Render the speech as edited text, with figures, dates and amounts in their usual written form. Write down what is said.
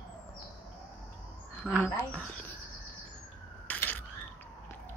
Bye.